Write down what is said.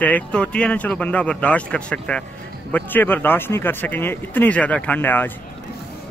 एक तो होती है ना, चलो बंदा बर्दाश्त कर सकता है, बच्चे बर्दाश्त नहीं कर सकेंगे, इतनी ज़्यादा ठंड है आज।